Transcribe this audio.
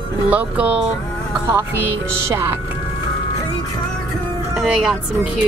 Local coffee shack. And they got some cute